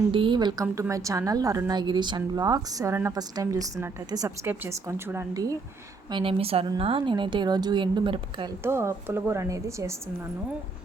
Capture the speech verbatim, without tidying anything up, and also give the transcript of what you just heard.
అండి, welcome to my channel Aruna Girish and blogs. ఎవరైనా first time చూస్తున్నట్టయితే subscribe చేసుకొని చూడండి. My name is Aruna. నేనైతే ఈరోజు ఎండు మిరపకాయలతో పులగూర అనేది చేస్తున్నాను.